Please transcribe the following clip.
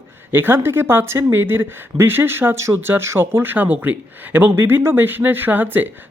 এখান থেকে পাচ্ছেন মেয়েদের বিশেষ সাজসজ্জার সকল সামগ্রী এবং বিভিন্ন মেশিনের সাহায্যে।